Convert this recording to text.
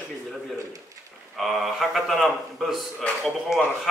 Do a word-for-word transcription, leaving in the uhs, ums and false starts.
Belgilab berilgan. Haqiqatdan ham biz ob-havoni.